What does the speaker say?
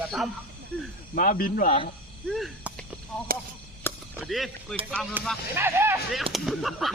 มาบินว่ะ สวัสดีคุยตามเลยปะ